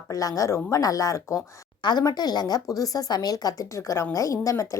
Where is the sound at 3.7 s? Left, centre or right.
Left.